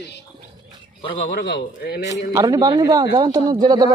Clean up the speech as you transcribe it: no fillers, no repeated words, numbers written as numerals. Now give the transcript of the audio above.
বড় গাও, বড় গাও, এনে। আরো নিবা, আরো নিবা, যাবেন তো যেটা।